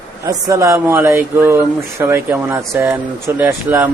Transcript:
আসসালামু আলাইকুম, সবাই কেমন আছেন? চলে আসলাম।